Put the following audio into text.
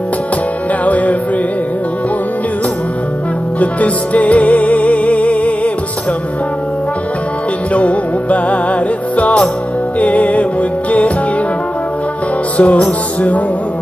Now everyone knew that this day was coming, and nobody thought it would get here so soon.